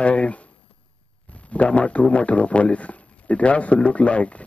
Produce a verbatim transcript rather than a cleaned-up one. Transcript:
Damaturu Metropolis. It has to look like.